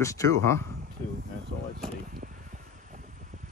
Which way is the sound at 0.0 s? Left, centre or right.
Centre.